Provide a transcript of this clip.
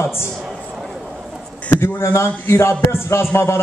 Պիտի ունենանք իրապես ռազմավարական։